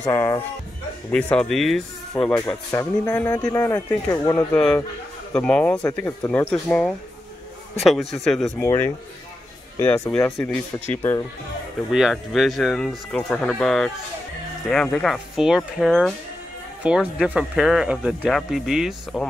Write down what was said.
Off. We saw these for like what, $79.99 I think at one of the malls. I think it's the Northridge Mall. So we just here this morning. But yeah, so we have seen these for cheaper. The React Visions go for 100 bucks. Damn, they got four different pair of the DAP BBs. Oh.